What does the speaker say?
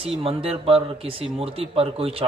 किसी मंदिर पर, किसी मूर्ति पर कोई।